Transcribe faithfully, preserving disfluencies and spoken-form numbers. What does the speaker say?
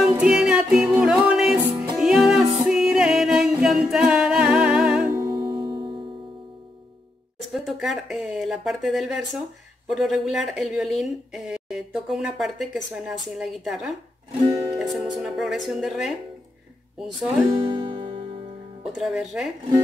Tiene a tiburones y a la sirena encantada. Después de tocar eh, la parte del verso, por lo regular el violín eh, toca una parte que suena así en la guitarra. Hacemos una progresión de re, un sol, otra vez re.